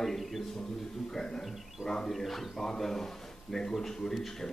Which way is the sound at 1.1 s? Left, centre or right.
Centre.